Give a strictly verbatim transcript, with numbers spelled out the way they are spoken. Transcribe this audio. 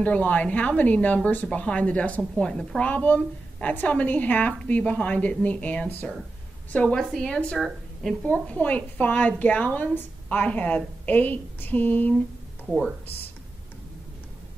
Underline how many numbers are behind the decimal point in the problem. That's how many have to be behind it in the answer. So what's the answer? In four point five gallons, I have eighteen quarts.